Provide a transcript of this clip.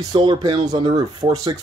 Solar panels on the roof, 4, 6